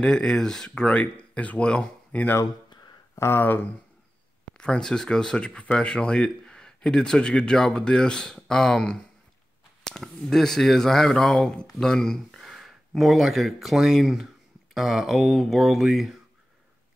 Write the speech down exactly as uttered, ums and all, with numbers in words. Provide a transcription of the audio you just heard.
It is great as well. You know, um, Francisco is such a professional. He he did such a good job with this. Um, this is, I have it all done more like a clean, uh, old worldly.